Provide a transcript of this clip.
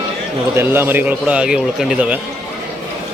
ನೋಡ್ಬೋದು, ಎಲ್ಲ ಮರಿಗಳು ಕೂಡ ಹಾಗೆ ಉಳ್ಕೊಂಡಿದ್ದಾವೆ.